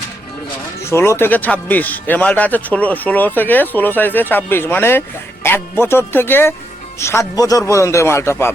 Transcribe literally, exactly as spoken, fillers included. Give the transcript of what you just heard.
ষোলো থেকে ছাব্বিশ। এ মালটা আছে ষোলো ষোলো থেকে ষোলো সাইজ থেকে ছাব্বিশ, মানে এক বছর থেকে সাত বছর পর্যন্ত এই মালটা পাবে।